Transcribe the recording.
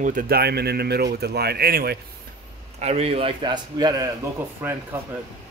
With the diamond in the middle with the line. Anyway, I really like that. We had a local friend come.